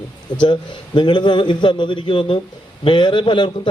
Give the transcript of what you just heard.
വെച്ചാൽ നിങ്ങൾ ഇത് തന്നത് എനിക്ക് തോന്നുന്നു വേറെ പലർക്കും.